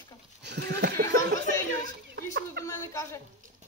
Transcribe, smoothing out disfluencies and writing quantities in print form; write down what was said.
Тому що Іван Васильович вічно до мене каже.